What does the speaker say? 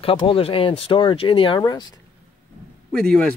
Cup holders and storage in the armrest with USB.